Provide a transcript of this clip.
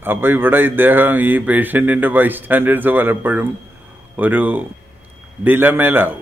അപ്പോൾ ഇവിടെ ഇദ്ദേഹം ഈ പേഷ്യൻറ്റിൻ്റെ ബൈസ്റ്റാൻഡേഴ്സ് പലപ്പോഴും ഒരു ഡിലമേലാവും.